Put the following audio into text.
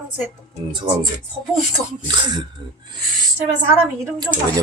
서강세. 서봉동. 제발 사람 이름 좀. 왜냐면.